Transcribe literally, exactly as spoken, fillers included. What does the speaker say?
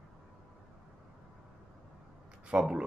Fabulos.